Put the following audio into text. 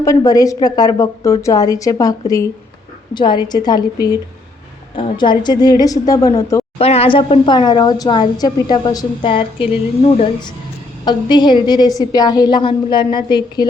आपण बरेच प्रकार बघतो, ज्वारीचे भाकरी, ज्वारीचे थालीपीठ, ज्वारीचे धिरडेसुद्धा बनवतो. पण आज आपण पाहणार आहोत ज्वारीच्या पिठापासून तयार केलेले नूडल्स. अगदी हेल्दी रेसिपी आहे, लहान मुलांना देखील.